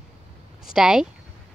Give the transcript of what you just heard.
Stay.